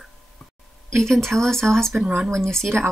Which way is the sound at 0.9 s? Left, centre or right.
Centre.